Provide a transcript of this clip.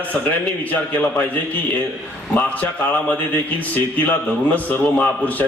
सगळ्यांनी विचार केला पाहिजे की मागच्या काळामध्ये देखील शेतीला धरूनच सर्व महापुरुषांनी.